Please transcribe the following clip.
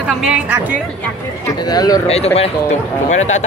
También aquí. Ey, tú puedes estar.